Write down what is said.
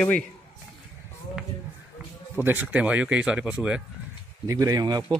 भाई। तो देख सकते हैं भाइयों कई सारे पशु है, दिख भी रहे होंगे आपको।